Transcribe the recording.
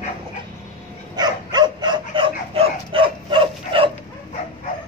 (no speech)